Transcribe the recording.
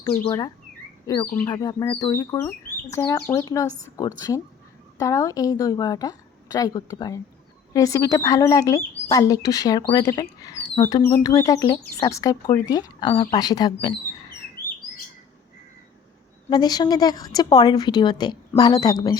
দই বড়া এরকমভাবে আপনারা তৈরি করুন। যারা ওয়েট লস করছেন তারাও এই দই বড়াটা ট্রাই করতে পারেন। রেসিপিটা ভালো লাগলে পারলে একটু শেয়ার করে দেবেন। নতুন বন্ধু হয়ে থাকলে সাবস্ক্রাইব করে দিয়ে আমার পাশে থাকবেন। আপনাদের সঙ্গে দেখা হচ্ছে পরের ভিডিওতে। ভালো থাকবেন।